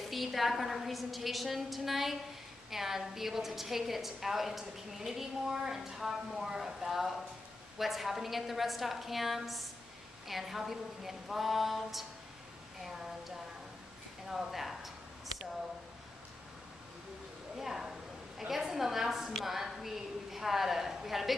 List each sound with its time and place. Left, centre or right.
0.1 s a woman's voice: centre
14.3 s speech: centre
17.6 s a sound: centre
18.4 s a woman's voice: centre